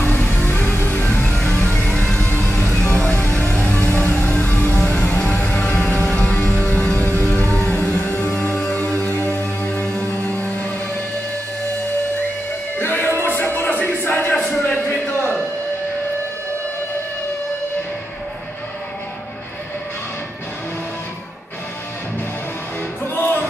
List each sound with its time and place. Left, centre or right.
0.0 s music: left
2.7 s music: centre; by 4.8 s left
4.8 s music: centre
8.9 s music: left
9.6 s music: left
12.7 s music: left
13.6 s a sound: left
14.3 s a sound: centre
14.7 s a sound: left
23.1 s music: left